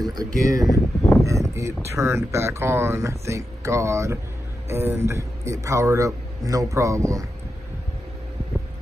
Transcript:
Again, and it turned back on, thank God, and it powered up no problem.